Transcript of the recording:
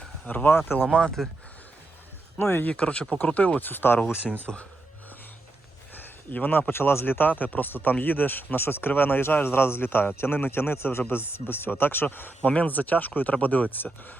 Рвати, ламати. Ну, її, коротше, покрутило, цю стару гусеницю. І вона почала злітати, просто там їдеш, на щось криве наїжджаєш, зразу злітає. Тяни, не тяни, це вже без цього. Так що момент з затяжкою треба дивитися.